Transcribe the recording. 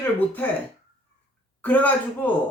못해. 그래가지고.